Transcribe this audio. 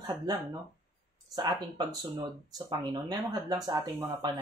Hadlang, no? Sa ating pagsunod sa Panginoon. Merong hadlang sa ating mga